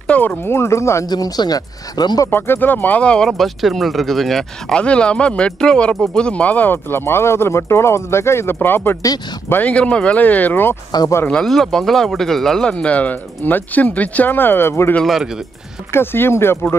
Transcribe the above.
ஒரு 3லேருந்து 5 நிமிஷங்க. ரொம்ப பக்கத்தில் மாதாவரம் பஸ் டெர்மினல் இருக்குதுங்க. அது இல்லாமல் மெட்ரோ வரப்போது மாதாவரத்தில் மெட்ரோலாம் வந்துட்டாக்கா இந்த ப்ராப்பர்ட்டி பயங்கரமாக விலையேறும். அங்கே பாருங்க, நல்ல பங்களா வீடுகள், நல்ல நச்சுன்னு ரிச்சான வீடுகள்லாம் இருக்குது. பக்கா சிஎம்டி அப்ரூவ்டு.